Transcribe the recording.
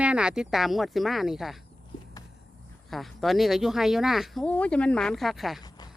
น่หนาติดตามงวดสิมานี่ค่ะ ค่ะ ตอนนี้ก็อยู่ไฮอยู่หน้าโอ้ยจะมันหมานคักค่ะ